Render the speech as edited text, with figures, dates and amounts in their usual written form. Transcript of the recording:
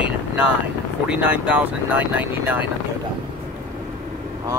9, 49,999 on the odometer.